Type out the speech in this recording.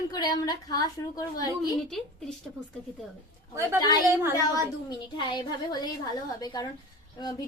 করে আমরা খাওয়া শুরু করবো আর কি। 2 মিনিটে 30টা ফুচকা খেতে হবে। টাইম দেওয়া 2 মিনিট। হ্যাঁ, এভাবে হলেই ভালো হবে, কারণ।